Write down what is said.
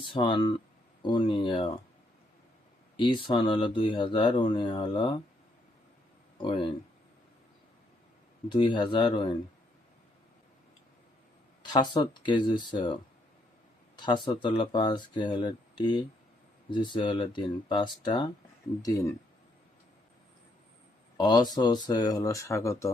সন উনিয়, ই সন হলো 2000, উনিয় হলো win, 2000 win. থাসত কে জুসেও, থাসত হলো 5, কে হলো টি, জুসে হলো দিন, 5টা দিন। অসৌসে হলো স্বাগত।